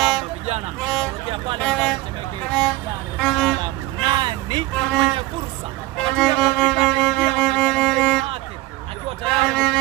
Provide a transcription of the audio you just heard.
Vijana kutokea pale Mbali Temeke, Dar es Salaam. Nani mwenye fursa wakati Yanga Afrika anaingia wakati wake akiwa tayari.